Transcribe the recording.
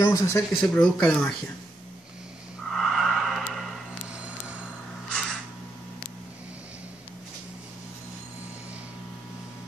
Vamos a hacer que se produzca la magia.